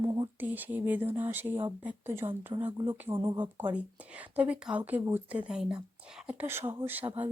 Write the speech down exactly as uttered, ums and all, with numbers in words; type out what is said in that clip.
মুহূর্তে সেই বেদনা, সেই অব্যক্ত যন্ত্রণাগুলোকে অনুভব করে, তবে কাউকে বুঝতে দেয় না। একটা সহজ স্বাভাবিক।